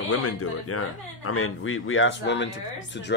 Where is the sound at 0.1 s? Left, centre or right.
Left.